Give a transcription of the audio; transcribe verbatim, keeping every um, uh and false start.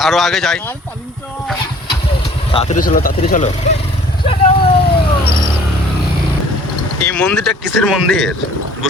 আরো আগে যাই, তাড়াতাড়ি চলো, তাড়াতাড়ি চলো। এই মন্দিরটা কিসের মন্দির?